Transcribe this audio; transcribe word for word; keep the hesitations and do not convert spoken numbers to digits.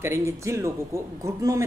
करेंगे जिन लोगों को घुटनों में।